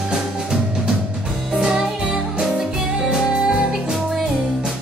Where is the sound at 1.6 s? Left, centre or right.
Centre.